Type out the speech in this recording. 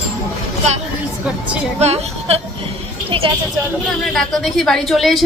বাহ বাহ, ঠিক আছে চলো। আমরা ডাক্তার দেখি বাড়ি চলে এসেছি।